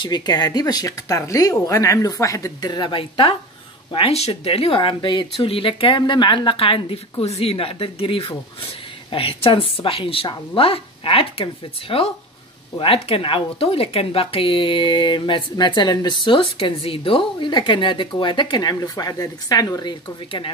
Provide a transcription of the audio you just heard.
الشبيكه هذه باش يقطر لي، وغنعملو في واحد الدرة بيضاء وعنشد عليه وغنبيتو ليلة كاملة معلقه عندي في الكوزينة حدا الكريفو حتى الصباح ان شاء الله. عاد كنفتحو وعاد كنعوضو، الا كان باقي مثلا مسوس كنزيدو، الا كان هذاك وهذا كنعملو في واحد هذيك الساعة. نوري لكم فين كنعمل.